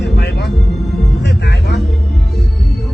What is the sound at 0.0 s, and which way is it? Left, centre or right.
Music, left.